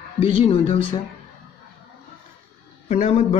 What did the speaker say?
બીજી નોંધ આવશે. અનામત.